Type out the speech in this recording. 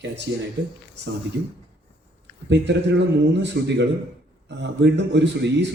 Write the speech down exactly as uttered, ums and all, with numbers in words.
Catch ചെയ്യാനായിട്ട് സാധിക്കും. അപ്പോൾ ഇത്തരത്തിലുള്ള മൂന്ന് ശ്രുതികളും ആ, വീണ്ടും ഒരു ശ്രുതി, ഈ.